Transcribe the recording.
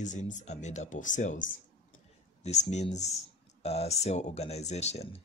Organisms are made up of cells. This means cell organization.